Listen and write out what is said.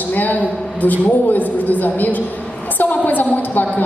né? Dos músicos, dos amigos. Isso é uma coisa muito bacana.